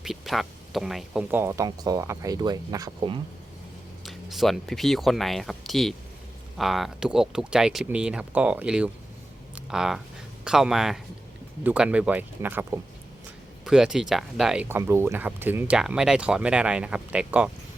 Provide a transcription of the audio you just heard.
ผิดพลาดตรงไหน ผมก็ต้องขออภัยด้วยนะครับผม ส่วนพี่ๆคนไหนนะครับที่ ถูกอกถูกใจคลิปนี้นะครับ ก็อย่าลืม เข้ามา ดูกันบ่อยๆนะครับผม เพื่อที่จะได้ความรู้นะครับ ถึงจะไม่ได้ถอดไม่ได้อะไรนะครับ แต่ก็